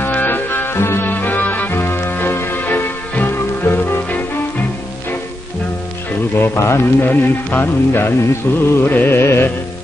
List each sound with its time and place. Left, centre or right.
0.0 s music: left
1.0 s music: left
6.3 s speech: left
7.1 s music: left
8.8 s music: left